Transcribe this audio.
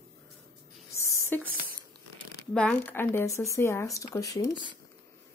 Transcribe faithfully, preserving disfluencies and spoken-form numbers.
Six bank and S S C asked questions.